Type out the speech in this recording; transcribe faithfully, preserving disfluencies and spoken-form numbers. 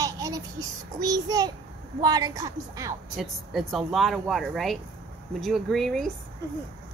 And if you squeeze it, water comes out. It's, it's a lot of water, right? Would you agree, Reese? Mm-hmm.